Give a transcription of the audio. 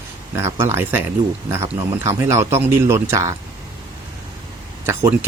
นะครับ ก็หลายแสนอยู่นะครับเนาะมันทำให้เราต้องดิ้นรนจาก คน